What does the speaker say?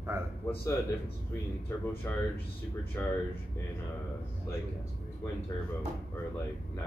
Tyler. What's the difference between turbocharged, supercharged, and like twin turbo or like